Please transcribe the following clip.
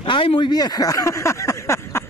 Ay, muy vieja.